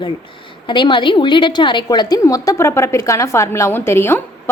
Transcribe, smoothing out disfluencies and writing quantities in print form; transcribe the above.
அதே மாதிரி உள்ளீடற்ற அரைக்கோளத்தின் மொத்த புறப்பரப்பிற்கான ஃபார்முலாவும் தெரியும்.